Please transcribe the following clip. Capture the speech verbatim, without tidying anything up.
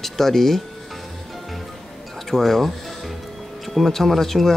뒷다리. 자, 좋아요. 조금만 참아라 친구야.